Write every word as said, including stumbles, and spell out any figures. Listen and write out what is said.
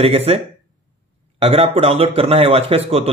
तरीके से। अगर आपको डाउनलोड करना है वॉच फेस को तो।